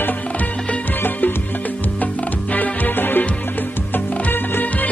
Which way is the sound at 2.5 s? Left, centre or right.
Left.